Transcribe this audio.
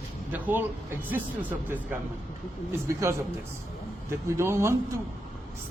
The whole existence of this government is because of this, that we don't want to.